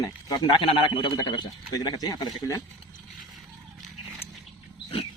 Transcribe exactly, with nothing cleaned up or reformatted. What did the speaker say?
তো আপনি রাখেন না না রাখেন, ওটা কিন্তু একটা ব্যবসা। তো এই যে দেখাচ্ছি আপনাদেরকে খুললেন।